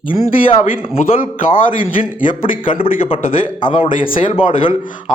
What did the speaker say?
இந்தியாவின் முதல் car engine எப்படி கண்டுபிடிக்கப்பட்டது, அதனுடைய செயல்பாடுகள்,